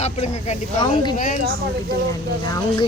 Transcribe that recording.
சாப்பிடுங்க கண்டிப்பாக. அவங்க.